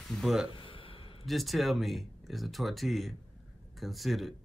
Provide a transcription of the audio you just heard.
But just tell me, is a tortilla considered